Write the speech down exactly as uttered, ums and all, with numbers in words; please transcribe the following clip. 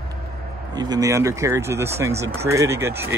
Even the undercarriage of this thing's in pretty good shape.